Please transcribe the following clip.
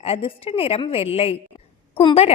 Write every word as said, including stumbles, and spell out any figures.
அதிர்ஷ்ட நிறம் வெள்ளை. கும்ப.